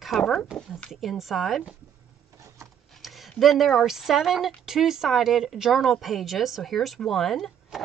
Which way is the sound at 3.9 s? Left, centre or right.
Centre.